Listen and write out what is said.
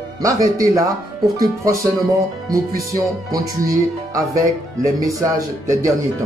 M'arrêter là pour que prochainement nous puissions continuer avec les messages des derniers temps.